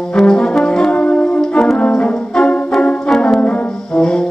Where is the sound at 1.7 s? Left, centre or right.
Centre.